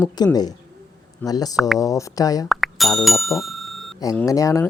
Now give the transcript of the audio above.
നമുക്കിന്നേ നല്ല സോഫ്റ്റായ കള്ളപ്പം എങ്ങനെയാണ്